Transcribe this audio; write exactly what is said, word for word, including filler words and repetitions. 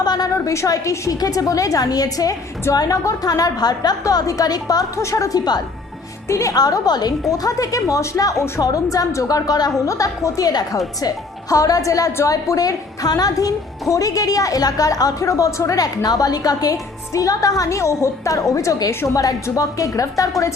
বানানোর বিষয়টি শিখেছে বলে জানিয়েছে জয়নগর থানার ভারপ্রাপ্ত আধিকারিক পার্থসারথী পাল। তিনি আরও বলেন, কোথা থেকে মশলা ও সরঞ্জাম জোগাড় করা হলো তা খতিয়ে দেখা হচ্ছে। হাওড়া জেলার জয়পুরের থানাধীন খড়িগেড়িয়া এলাকার আঠেরো বছরের এক নাবালিকাকে শ্লীলতাহানি ও হত্যার অভিযোগে সোমবার এক যুবককে গ্রেফতার করেছে।